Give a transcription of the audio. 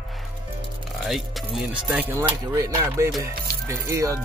Alright, we in the stinking Lincoln right now, baby. The